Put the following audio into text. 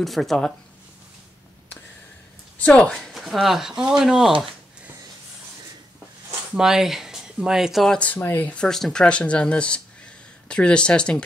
For thought. So, all in all, my thoughts, my first impressions on this through this testing.